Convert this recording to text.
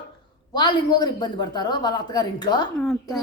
వాళ్ళు ఇంకొకరు ఇబ్బంది పడతారు వాళ్ళ అత్తగారి ఇంట్లో.